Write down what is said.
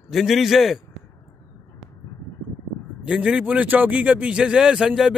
झिंझरी से, झिंझरी पुलिस चौकी के पीछे से संजय।